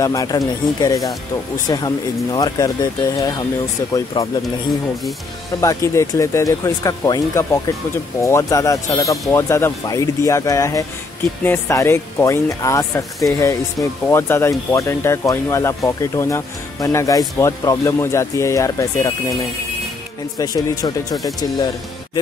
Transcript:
Matter नहीं करेगा, तो उसे हम इग्नोर कर देते हैं, हमें उससे कोई प्रॉब्लम नहीं होगी। तो बाकी देख लेते हैं। देखो इसका कॉइन का पॉकेट मुझे बहुत ज़्यादा अच्छा लगा, बहुत ज़्यादा वाइड दिया गया है, कितने सारे कॉइन आ सकते हैं इसमें। बहुत ज़्यादा इंपॉर्टेंट है कॉइन वाला पॉकेट होना, वरना गाइस बहुत प्रॉब्लम हो जाती है यार पैसे रखने में, एंड स्पेशली छोटे छोटे चिल्लर।